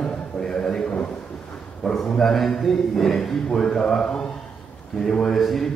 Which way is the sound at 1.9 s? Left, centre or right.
Centre.